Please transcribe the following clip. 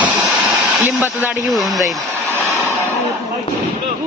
लिंबाचं झाड ही होऊन जाईल.